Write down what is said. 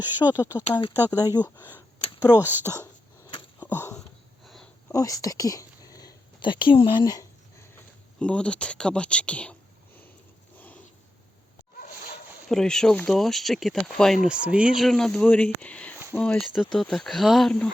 Що то навіть так даю просто. О, ось такі в мене будуть кабачки. Пройшов дощик і так файно свіжо на дворі. Ось то так гарно.